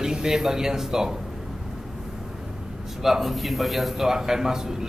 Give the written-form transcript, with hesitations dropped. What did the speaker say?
Loading bay bagian stok. Sebab mungkin bagian stok akan masuk.